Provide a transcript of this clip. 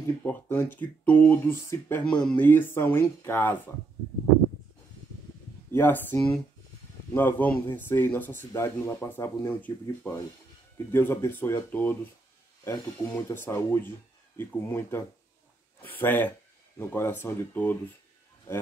Importante que todos se permaneçam em casa. E assim nós vamos vencer e nossa cidade não vai passar por nenhum tipo de pânico. Que Deus abençoe a todos, certo? Com muita saúde e com muita fé no coração de todos.